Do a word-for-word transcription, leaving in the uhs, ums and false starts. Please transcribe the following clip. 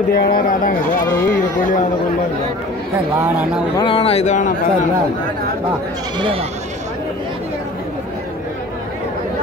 ஏழாயிரம் அதாங்க இது. அப்புறம் ஊரில் கோழி அதை கொள்ள வேணாம் வேணாம் வேணாம், இது வேணாம். சரி வா வா.